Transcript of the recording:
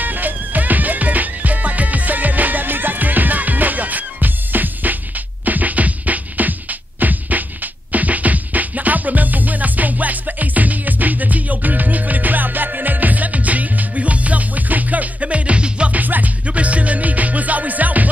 If I didn't say your name, that means I did not know ya. Now I remember when I spun wax for Ace and ESP, the T.O.B. moving the crowd back in 87 G. We hooked up with Kool Kurt and made a few rough tracks. Your bitch E was always out.